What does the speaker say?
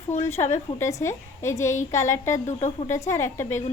ফুল সবে ফুটেছে, এই যে এই কালারটার দুটো ফুটেছে আর একটা বেগুনি।